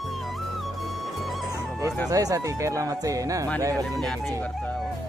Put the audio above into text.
यस्तो छ है साथी केरलामा चाहिँ होइन, ड्राइभर जिन्दगी चाहिँ। गर्छ हो।